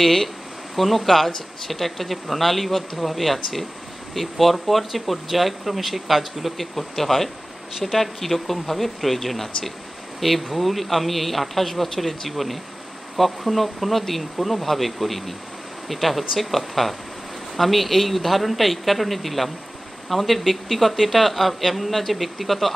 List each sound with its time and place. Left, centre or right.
0.0 s speech: centre